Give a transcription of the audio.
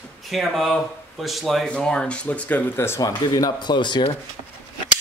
Camo, Busch Light, and orange. Looks good with this one. Give you an up close here.